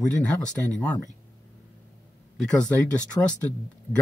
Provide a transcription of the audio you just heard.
We didn't have a standing army because they distrusted